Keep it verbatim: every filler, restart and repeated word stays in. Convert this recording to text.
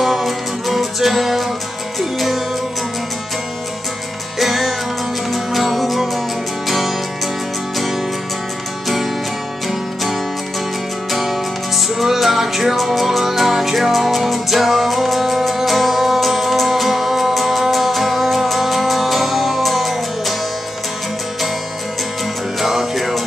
Protect you in my room. So lock your, lock your door. Lock your.